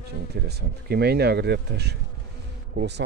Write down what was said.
Ce interesant. Că e mai neagră de atâta și cu.